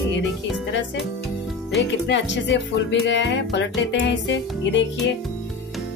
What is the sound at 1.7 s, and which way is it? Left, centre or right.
Speech, left.